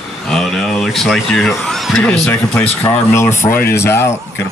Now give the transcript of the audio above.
Oh no, looks like your previous second place car, Miller Freud, is out. Gonna